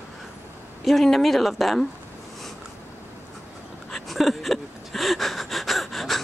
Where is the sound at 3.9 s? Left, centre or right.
Centre.